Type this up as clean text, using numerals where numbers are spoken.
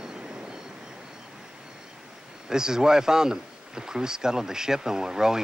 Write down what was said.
This is where I found them. The crew scuttled the ship and were rowing